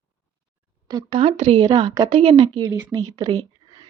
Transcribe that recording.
ದತ್ತಾತ್ರೇಯರ ಕಥೆಯನ್ನು ಕೇಳಿ ಸ್ನೇಹಿತರೆ.